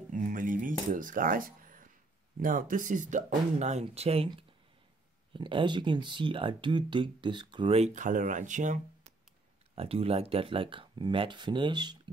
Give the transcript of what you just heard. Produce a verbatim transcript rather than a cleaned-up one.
Millimeters, guys. Now this is the oh nine tank, and as you can see, I do dig this gray color right here. I do like that like matte finish.